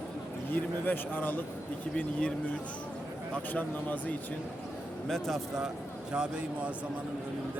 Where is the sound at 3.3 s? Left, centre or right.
Left.